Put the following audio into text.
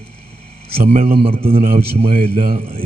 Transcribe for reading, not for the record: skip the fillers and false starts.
സമ്മേളനം നടത്തുന്നതിനാവശ്യമായ എല്ലാ